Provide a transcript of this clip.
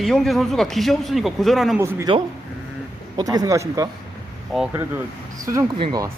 이용재 선수가 기시 없으니까 고전하는 모습이죠? 어떻게 생각하십니까? 그래도 수준급인 것 같습니다.